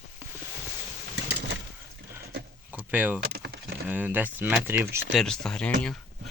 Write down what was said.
Купив 10 метрів 400 гривень.